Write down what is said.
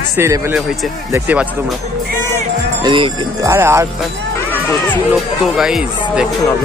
সেই লেভেলের হয়েছে, দেখতে পাচ্ছ তোমরা। এদিকে কিন্তু আরে আর প্রচুর লোক তো গাইজ, দেখতে।